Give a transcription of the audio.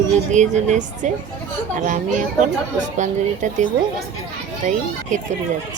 পুজো দিয়ে চলে এসছে, আর আমি এখন পুষ্পাঞ্জলিটা দেব, তাই ভেতরে যাচ্ছি।